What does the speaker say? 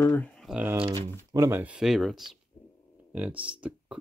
One of my favorites, and it's the